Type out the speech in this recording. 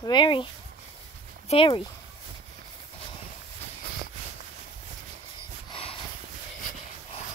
Very, very.